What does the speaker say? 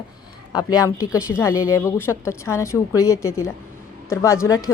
आपली आमटी कशी झालेली आहे बघू शकता, छान अशी उकळी येते तिला. तर बाजूला ठेव.